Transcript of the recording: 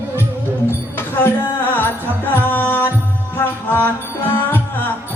ข้าราชการทหารกล้า